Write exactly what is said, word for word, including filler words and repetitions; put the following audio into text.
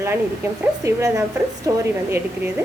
இருக்கும் ஃப்ரெண்ட்ஸ். இவ்வளோ தான் ஃப்ரெண்ட்ஸ் ஸ்டோரி வந்து எடுக்கிறது.